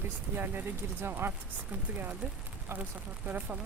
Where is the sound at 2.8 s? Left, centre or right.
Right.